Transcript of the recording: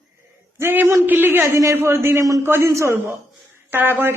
যে এমন কি লিগা দিনের পর দিন এমন কদিন চলবো? তারা কয়।